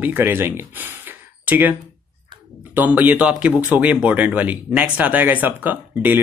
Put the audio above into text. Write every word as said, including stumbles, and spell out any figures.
भी करे जाएंगे, ठीक है। तो हम ये तो आपकी बुक्स हो गई इंपॉर्टेंट वाली। नेक्स्ट आता है गाइस आपका डेली।